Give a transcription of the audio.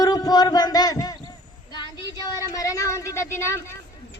ಪೋರ್ಬಂದರ್. ಗಾಂಧೀಜಿಯವರ ಮರಣ ಹೊಂದಿದ ದಿನ.